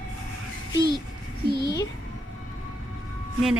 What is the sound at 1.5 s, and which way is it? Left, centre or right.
Speech, left.